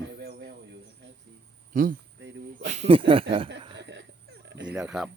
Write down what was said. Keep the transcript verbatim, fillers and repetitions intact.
แววๆอยู่นะครับซี หืม ไปดูก่อน นี่แหละครับ